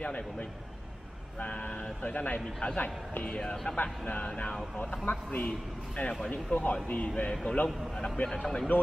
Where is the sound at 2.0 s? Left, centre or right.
Left.